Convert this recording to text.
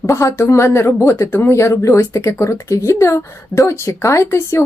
Багато в мене роботи, тому я роблю ось таке коротке відео. Дочекайтесь його.